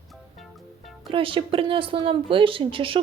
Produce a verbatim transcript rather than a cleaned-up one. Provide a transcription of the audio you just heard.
Краще б принесло нам вишень чи.